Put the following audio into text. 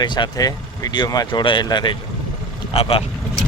સાથે વિડીયોમાં જોડાયેલા રહેજો. આભાર.